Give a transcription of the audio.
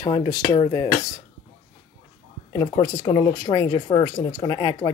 Time to stir this. And of course, it's going to look strange at first, and it's going to act like